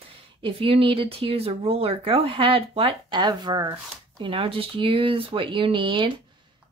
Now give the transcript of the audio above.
If you needed to use a ruler, go ahead, whatever. You know, just use what you need.